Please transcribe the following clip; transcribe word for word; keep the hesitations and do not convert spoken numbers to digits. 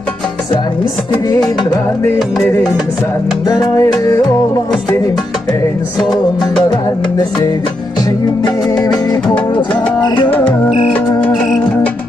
Sen istedin, ben dinledim, senden ayrı olmaz dedim. En sonunda ben de sevdim. Şimdi beni kurtar gönül.